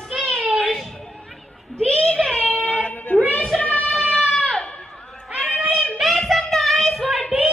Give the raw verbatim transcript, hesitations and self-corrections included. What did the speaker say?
Stage, D J Rishabh! Everybody make some noise for D.